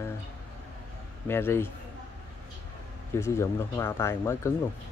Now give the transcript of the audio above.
Mary chưa sử dụng luôn, cái bao tay mới cứng luôn.